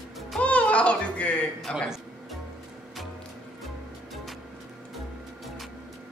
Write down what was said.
Ooh, I hope this good. Okay.